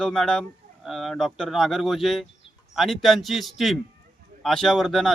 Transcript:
Madam, doctor Nagargoje आणि त्यांची team आशावर्धन.